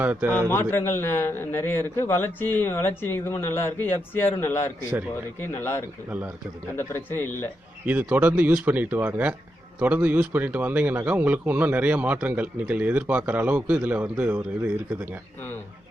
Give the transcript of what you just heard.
மாற்றங்கள் நிறைய இருக்கு. வளர்ச்சி விகிதமும் நல்லா இருக்கு. எஃப்சிஆரும் நல்லா இருக்கு. இப்போதைக்கு நல்லா இருக்கு. நல்லா இருக்குதுங்க. எந்த பிரச்சனையும் இல்லை. இது தொடர்ந்து யூஸ் பண்ணிட்டு வாங்க. தொடர்ந்து யூஸ் பண்ணிட்டு வந்தீங்கன்னாக்கா உங்களுக்கு இன்னும் நிறைய மாற்றங்கள் நீங்கள் எதிர்பார்க்குற அளவுக்கு இதில் வந்து ஒரு இது இருக்குதுங்க.